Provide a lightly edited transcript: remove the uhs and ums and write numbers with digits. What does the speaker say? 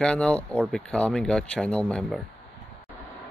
Channel or becoming a channel member.